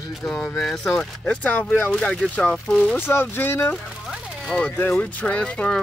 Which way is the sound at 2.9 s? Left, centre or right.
Left.